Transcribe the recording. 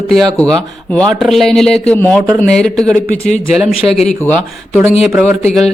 വൃത്തിയാക്കുക, വാട്ടർ ലൈനിലേക്ക് മോട്ടോർ നേരിട്ട് ഘടിപ്പിച്ച് ജലം ശേഖരിക്കുക തുടങ്ങിയ പ്രവൃത്തികൾ.